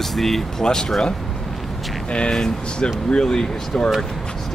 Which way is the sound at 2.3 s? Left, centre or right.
Left.